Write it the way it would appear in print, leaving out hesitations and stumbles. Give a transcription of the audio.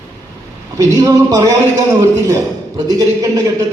അപ്പൊ ഇനി ഇതൊന്നും പറയാതിരിക്കാൻ നിവൃത്തിയില്ല. പ്രതികരിക്കേണ്ട ഘട്ടത്തിൽ.